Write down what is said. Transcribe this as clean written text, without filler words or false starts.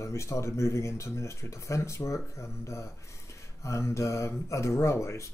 We started moving into Ministry of Defence work and the railways.